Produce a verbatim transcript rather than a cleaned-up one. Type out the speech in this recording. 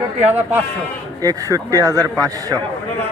হাজার পাঁচশো। একষট্টি হাজার পাঁচশো।